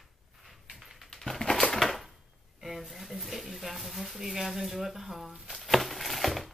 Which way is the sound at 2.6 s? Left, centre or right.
Centre.